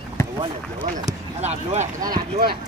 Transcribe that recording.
يا ولد يا ولد، العب لواحد، العب لواحد.